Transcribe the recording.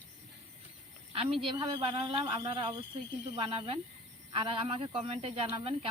আমি যেভাবে বানালাম আপনারা অবশ্যই কিন্তু বানাবেন, আর আমাকে কমেন্টে জানাবেন।